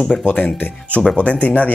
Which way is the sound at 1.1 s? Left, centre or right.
Left.